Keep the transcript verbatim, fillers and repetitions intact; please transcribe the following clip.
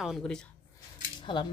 On guri खालाम।